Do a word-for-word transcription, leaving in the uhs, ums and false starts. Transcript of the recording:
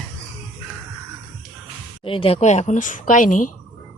এই দেখো এখনও শুকায়নি।